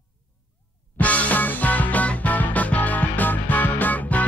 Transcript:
(no speech)